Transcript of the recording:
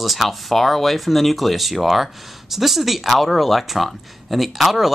Us how far away from the nucleus you are. So this is the outer electron, and the outer